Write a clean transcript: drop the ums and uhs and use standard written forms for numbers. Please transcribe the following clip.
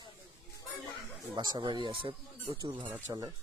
বাসা বাড়ি আছে, প্রচুর ভাড়া চলে।